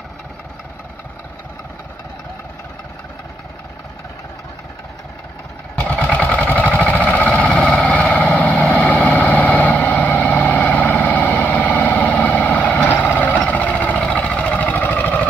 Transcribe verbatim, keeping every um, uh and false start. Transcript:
(no speech)